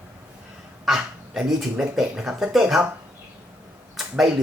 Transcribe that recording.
อ่ะและนี่ถึงนักเตะนะครับนักเตะครับ ใบเหลื